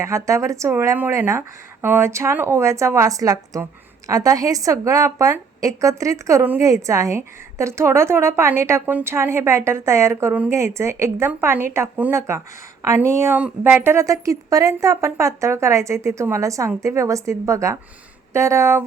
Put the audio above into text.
हातावर चोळल्यामुळे ना छान ओव्याचा वास लागतो. आता हे सगळं आपण एकत्रित करून घ्यायचं आहे. तर थोडं थोडं पाणी टाकून छान हे बॅटर तयार करून घ्यायचं आहे. एकदम पाणी टाकू नका. आणि बॅटर आता कितपर्यंत आपण पातळ करायचं आहे ते तुम्हाला सांगते, व्यवस्थित बघा. तर.